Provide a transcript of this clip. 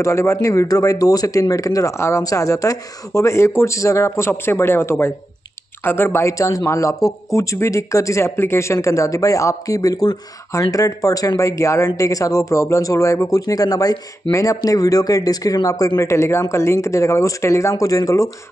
वाली बात नहीं, विड्रॉ भाई 2 से 3 मिनट के अंदर आराम से आ जाता है। और भाई एक और चीज़ अगर आपको सबसे बढ़िया बताओ भाई, अगर बाई चांस मान लो आपको कुछ भी दिक्कत इस एप्लीकेशन के अंदर आती है भाई, आपकी बिल्कुल 100% भाई गारंटी के साथ वो प्रॉब्लम सोल्व है। कुछ नहीं करना भाई, मैंने अपने वीडियो के डिस्क्रिप्शन में आपको एक मेरे टेलीग्राम का लिंक दे रखा है भाई, उस टेलीग्राम को ज्वाइन कर लो।